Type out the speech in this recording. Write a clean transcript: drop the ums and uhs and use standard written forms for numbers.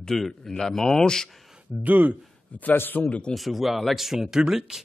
De la Manche. Deux façons de concevoir l'action publique.